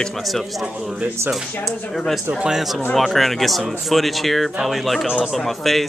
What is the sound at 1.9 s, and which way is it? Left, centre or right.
Speech, centre.